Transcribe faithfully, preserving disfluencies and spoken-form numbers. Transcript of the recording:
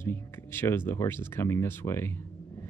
Shows the horses coming this way.